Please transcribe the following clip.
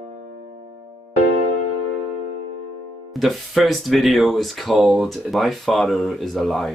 The first video is called My Father is a Lion.